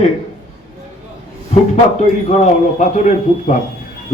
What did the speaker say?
ফুটপাত তৈরি করা হলো, পাথরের ফুটপাত।